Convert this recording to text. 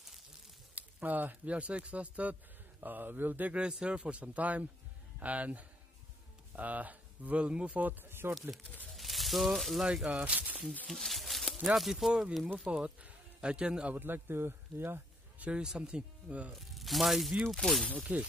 We are so exhausted. We'll take rest here for some time and we'll move out shortly. So like yeah, before we move forward, I would like to, yeah, share you something, my viewpoint. Okay.